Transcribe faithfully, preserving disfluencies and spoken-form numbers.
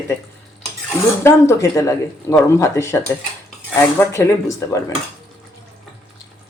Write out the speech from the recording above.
খেতে দুর্দান্ত খেতে লাগে গরম ভাতের সাথে, একবার খেলে বুঝতে পারবেন।